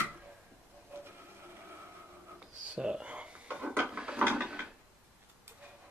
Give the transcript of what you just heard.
So.